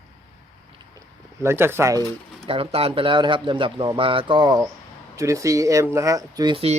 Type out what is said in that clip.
หลังจากใส่กากน้ำตาลไปแล้วนะครับลำดับต่อมาก็จุลินทรีย์ EM นะฮะจุลินทรีย์